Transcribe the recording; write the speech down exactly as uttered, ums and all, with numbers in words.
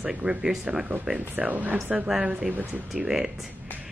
Like rip your stomach open. So I'm so glad I was able to do it.